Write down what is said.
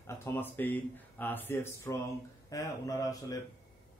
Thomas Paine, CF Strong, হ্যাঁ, ওনারা আসলে।